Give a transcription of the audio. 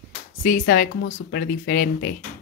Sí, sabe como súper diferente.